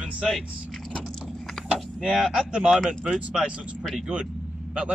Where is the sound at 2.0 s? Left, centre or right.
Centre.